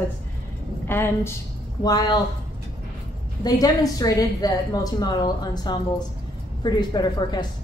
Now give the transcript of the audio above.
And while they demonstrated that multimodel ensembles produce better forecasts,